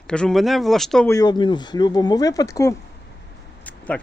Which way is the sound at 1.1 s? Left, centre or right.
Centre.